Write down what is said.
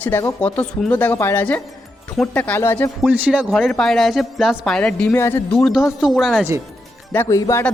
দেখো কত সুন্দর দেখো পায়রা আছে, ঠোঁটটা কালো আছে, ফুলশিরা ঘরের পায়রা আছে, প্লাস পায়রা ডিমে আছে, দুর্ধর্ষ উড়ান আছে। দেখো এই পায়রাটা।